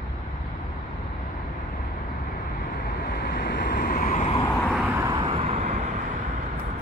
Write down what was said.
(no speech)